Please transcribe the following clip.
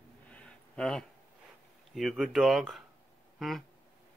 Huh? You a good dog? Hmm?